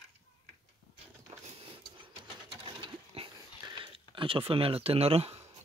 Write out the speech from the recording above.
Aici o femelă tânără.